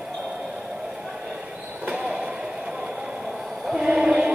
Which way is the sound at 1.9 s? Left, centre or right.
Centre.